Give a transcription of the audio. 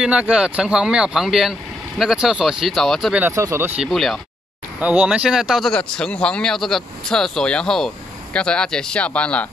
去那个城隍庙旁边那个厕所洗澡啊，这边的厕所都洗不了。我们现在到这个城隍庙这个厕所，然后刚才阿姐下班了。